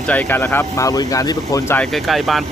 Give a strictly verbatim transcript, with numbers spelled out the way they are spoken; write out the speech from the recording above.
ใจกันนะครับ มาลุยงานที่ประโคนใจใกล้ๆบ้าน